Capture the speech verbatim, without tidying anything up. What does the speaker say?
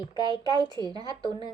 ไก่ไก่ถือนะคะ ตัวหนึ่ง